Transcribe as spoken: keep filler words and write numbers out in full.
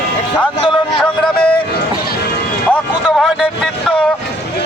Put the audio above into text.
আন্দোলন সংগ্রামে অকুতভয় নেতৃত্ব।